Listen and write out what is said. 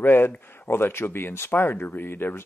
Read or that you'll be inspired to read.